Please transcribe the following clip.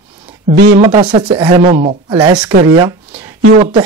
بمدرسة هرممو العسكرية يوضح.